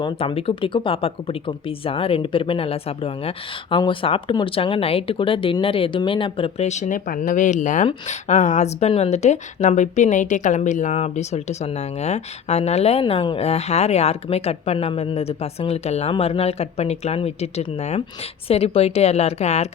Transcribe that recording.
தம்பிக்கும் பிடிக்கும், பாப்பாவுக்கும் பிடிக்கும் பீஸா. ரெண்டு பேருமே நல்லா சாப்பிடுவாங்க. அவங்க சாப்பிட்டு முடித்தாங்க. நைட்டு கூட டின்னர் எதுவுமே நான் ப்ரிப்ரேஷனே பண்ணவே இல்லை. ஹஸ்பண்ட் வந்துட்டு நம்ம இப்போயே நைட்டே கிளம்பிடலாம் அப்படின்னு சொல்லிட்டு சொன்னாங்க. அதனால் நாங்கள் ஹேர் யாருக்குமே கட் பண்ணாமல் இருந்தது பசங்களுக்கெல்லாம். மறுநாள் கட் பண்ணிக்கலான்னு விட்டுட்டு இருந்தேன். சரி போயிட்டு எல்லாருக்கும் ஹேர்.